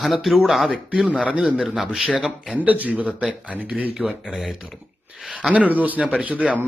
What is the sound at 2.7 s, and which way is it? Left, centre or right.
Speech, right.